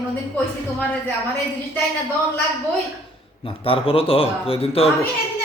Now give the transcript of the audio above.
কোনোদিন কইছি তোমার যে আমার এই জিনিসটাই না দন লাগবই? না, তারপরও তো কয়েকদিন তো। আমি এদিন।